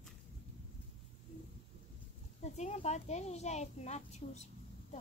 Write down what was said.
The thing about this is that it's not too.